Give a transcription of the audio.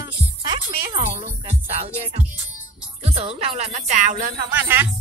Sát mé hồ luôn kìa, sợ ghê không? Cứ tưởng đâu là nó trào lên không anh hả?